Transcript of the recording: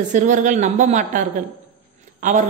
சிறுவர்கள் நம்ப மாட்டார்கள். அவர்கள்.